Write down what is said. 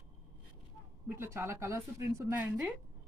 వీటిలో చాలా colours, prints ఉన్నాయండి.